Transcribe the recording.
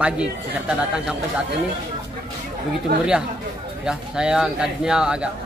Pagi peserta datang sampai saat ini begitu meriah. Ya, saya tadinya agak.